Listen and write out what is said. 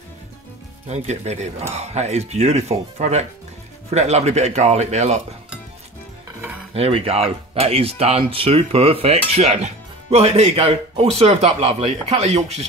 And get ready. Oh, that is beautiful. Throw that lovely bit of garlic there, look. There we go. That is done to perfection. Right, there you go. All served up lovely. A couple of Yorkshire